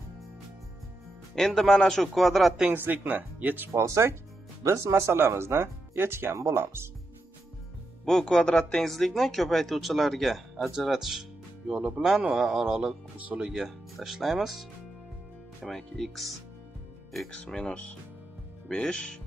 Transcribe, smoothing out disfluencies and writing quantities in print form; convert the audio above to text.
Endi mana shu kvadrat tengsizlikni yechib olsak, biz masalamizni yechgan bo'lamiz. Bu kvadrat tengsizlikni ko'paytuvchilarga ajratish yo'li bilan va oraliq usuliga tashlaymiz. Demak, x x minus 5.